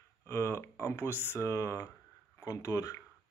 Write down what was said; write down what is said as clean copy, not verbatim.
Am pus contur.